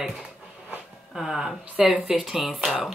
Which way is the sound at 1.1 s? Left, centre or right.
Centre.